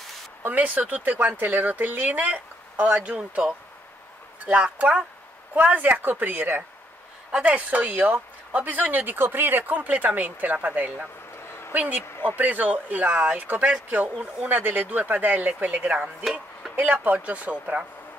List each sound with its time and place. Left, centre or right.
0.4 s speech: right
4.7 s speech: right
7.2 s speech: centre